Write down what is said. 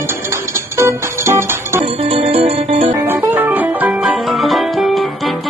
(no speech)